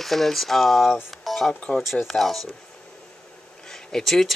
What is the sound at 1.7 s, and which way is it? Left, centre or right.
Speech, centre.